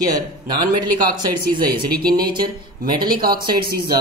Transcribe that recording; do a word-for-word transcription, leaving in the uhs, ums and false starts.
Here non-metallic oxides is acidic in nature, metallic oxides is